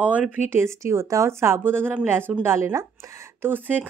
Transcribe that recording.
और भी टेस्टी होता है। और साबुत अगर हम लहसुन डालें ना तो उससे।